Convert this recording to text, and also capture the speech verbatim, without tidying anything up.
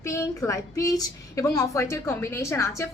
Pink, light pitch এবং of হোয়াইটের combination আছে।